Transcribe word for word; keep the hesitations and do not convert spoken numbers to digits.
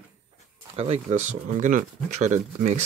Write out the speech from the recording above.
I like this one. I'm gonna try to make